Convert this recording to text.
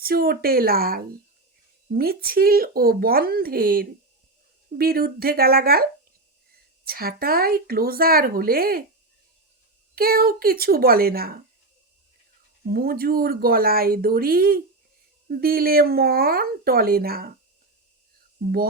চোটে লাল, মিছিল ও বন্ধের বিরুদ্ধে গালাগাল। ছাঁটাই ক্লোজার হলে কেউ কিছু বলে না, মজুর গলায় দড়ি দিলে মন টলে না।